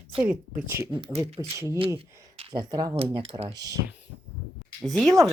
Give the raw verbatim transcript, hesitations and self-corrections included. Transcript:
Це від, печі, від печії для травлення краще. З'їла вже?